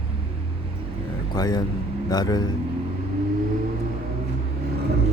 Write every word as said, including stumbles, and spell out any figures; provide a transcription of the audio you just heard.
과연 나를